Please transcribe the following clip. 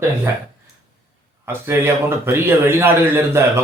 இல்லை, ஆஸ்திரேலியா போன்ற பெரிய வெளிநாடுகளில் இருந்த.